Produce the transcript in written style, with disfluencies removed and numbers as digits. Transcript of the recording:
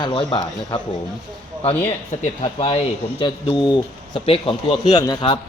500 บาทนะครับผม ตอนนี้step ถัดไปผมจะดูสเปคของตัวเครื่องนะครับ